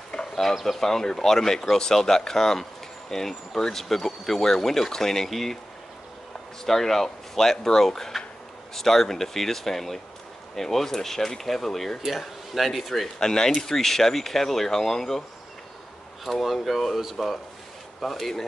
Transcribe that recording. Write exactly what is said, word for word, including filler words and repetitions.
Uh, the founder of Automate Grow Sell dot com and Birds Be- Beware Window Cleaning. He started out flat broke, starving to feed his family. And what was it, a Chevy Cavalier? Yeah, ninety-three. A ninety-three Chevy Cavalier, how long ago? How long ago? It was about, about eight and a